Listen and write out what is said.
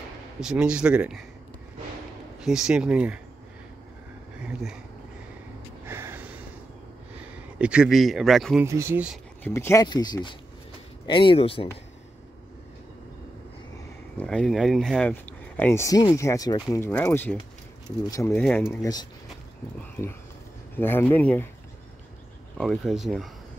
I mean, just look at it. You can see it from here. It could be a raccoon feces. It could be cat feces. Any of those things. I didn't see any cats or raccoons when I was here. People tell me they're here, and I guess, you know, I haven't been here. All because, you know.